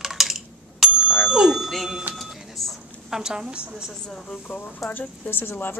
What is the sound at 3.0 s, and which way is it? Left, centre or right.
Speech, centre.